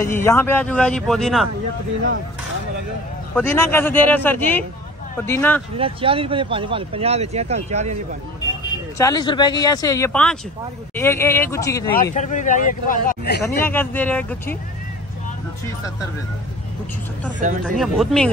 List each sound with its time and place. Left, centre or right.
0.0 s speech: centre
3.3 s speech: centre
5.8 s speech: centre
8.9 s speech: centre
12.2 s speech: left
13.7 s speech: centre
17.4 s speech: right
17.7 s speech: centre